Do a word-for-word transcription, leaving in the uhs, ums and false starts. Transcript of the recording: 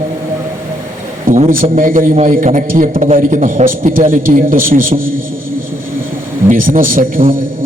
Tourism മേഖലയുമായി connect ചെയ്യപ്പെട്ടതായിരിക്കുന്ന hospitality ഇൻഡസ്ട്രീസും business സെക്ടറും.